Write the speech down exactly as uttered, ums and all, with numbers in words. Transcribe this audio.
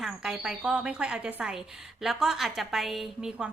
ห่างไกลไปก็ไม่ค่อยเอาใจใส่ แล้วก็อาจจะไปมีความ